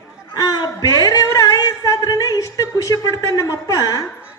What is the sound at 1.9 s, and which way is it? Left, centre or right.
A woman's voice, left.